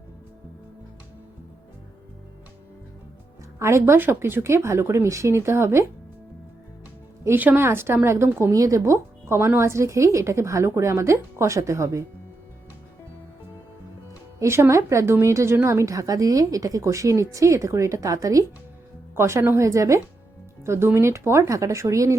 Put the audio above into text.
আরেকবার সব কিছুকে ভালো করে মিশিয়ে নিতে হবে। এই সময় আঁচটা আমরা একদম কমিয়ে দেব। কমানো আঁচ রেখেই এটাকে ভালো করে আমাদের কষাতে হবে। এই সময় প্রায় 2 মিনিটের জন্য আমি ঢাকা দিয়ে এটাকে কষিয়ে নিচ্ছি, এতে করে এটা তাড়াতাড়ি কষানো হয়ে যাবে। তো 2 মিনিট পর ঢাকাটা সরিয়ে নিলাম।